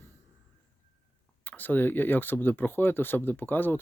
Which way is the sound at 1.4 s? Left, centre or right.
Left.